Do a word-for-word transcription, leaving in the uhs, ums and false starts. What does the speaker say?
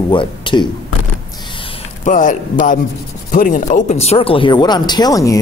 what, two. But by putting an open circle here, what I'm telling you